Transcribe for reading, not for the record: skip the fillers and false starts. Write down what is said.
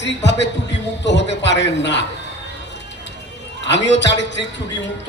চারিত্রিকভাবে ত্রুটিমুক্ত হতে পারেন না। আমিও চারিত্রিক ত্রুটিমুক্ত।